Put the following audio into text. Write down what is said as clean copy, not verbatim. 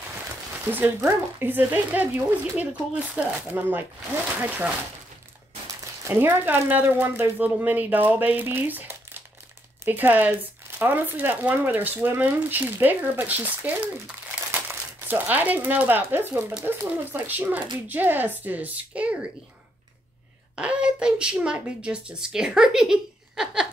He said, Grandma, he said, Aunt Deb, you always get me the coolest stuff. And I'm like, well, I try. And here I got another one of those little mini doll babies. Because, honestly, that one where they're swimming, she's bigger, but she's scary. So I didn't know about this one, but this one looks like she might be just as scary. I think she might be just as scary.